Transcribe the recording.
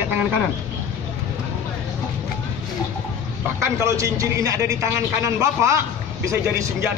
Tangan kanan. Bahkan kalau cincin ini ada di tangan kanan Bapak, bisa jadi senjata.